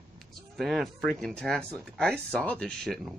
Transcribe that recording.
It's fan-freaking-tastic. I saw this shit in